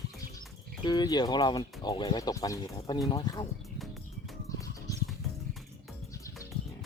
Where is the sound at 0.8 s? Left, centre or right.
Centre.